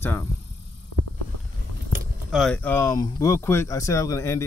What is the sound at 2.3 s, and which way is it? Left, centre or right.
Speech, centre.